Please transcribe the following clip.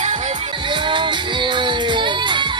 Ya.